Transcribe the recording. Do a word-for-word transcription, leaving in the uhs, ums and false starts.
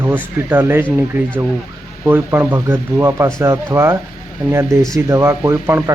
હોસ્પિટલે જ નીકળી જવું. કોઈ પણ ભગત ભુવા પાસે અથવા અન્ય દેશી દવા કોઈ પણ.